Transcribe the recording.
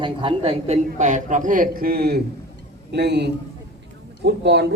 ข่งขันแบ่งเป็น 8 ประเภทคือ 1. ฟุตบอล